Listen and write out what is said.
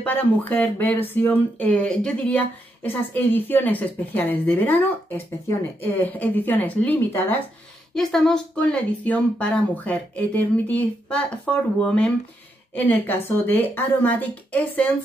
Para mujer versión, yo diría esas ediciones especiales de verano, ediciones limitadas. Y estamos con la edición para mujer Eternity for Women, en el caso de Aromatic Essence.